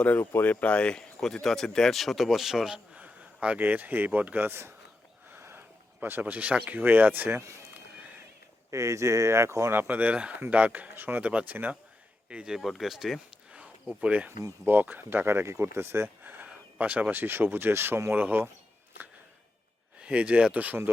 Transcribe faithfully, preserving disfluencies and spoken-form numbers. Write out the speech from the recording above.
উপরে প্রায় কথিত আছে দেড় শত বৎসর আগের এই বটগাছ পাশাপাশি সাক্ষী হয়ে আছে। এই যে এখন আপনাদের ডাক শোনাতে পারছি না। এই যে বটগাছটি উপরে বক ডাকাডাকি করতেছে, পাশাপাশি সবুজের সমারোহ। এই যে এত সুন্দর।